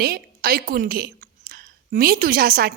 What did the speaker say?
ऐकून घे. मी तुझ्यासाठी.